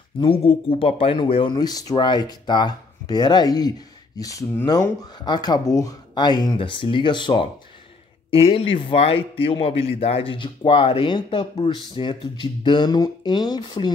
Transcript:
no Goku Papai Noel no Strike, tá? Pera aí, isso não acabou ainda, se liga só. Ele vai ter uma habilidade de 40% de dano infligido.